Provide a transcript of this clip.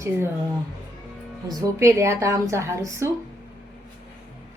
झोपेल आता आमचा हरसू.